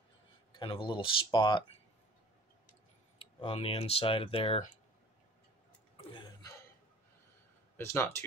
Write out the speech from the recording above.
Kind of a little spot on the inside of there. And it's not too